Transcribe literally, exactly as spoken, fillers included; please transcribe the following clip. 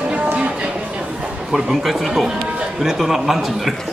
これ分解するとプレートのランチになる。